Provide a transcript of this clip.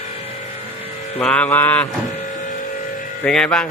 มา เป็นไงบ้าง